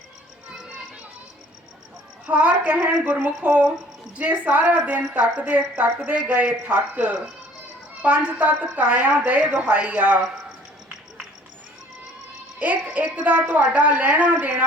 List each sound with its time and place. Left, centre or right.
2.2 s a woman's voice: centre
12.5 s a woman's voice: centre